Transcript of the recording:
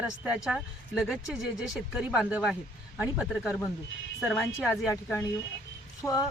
रस्त्याच्या लगतचे जे जे शेतकरी बांधव आहेत आणि पत्रकार बंधू सर्वांची आज या ठिकाणी.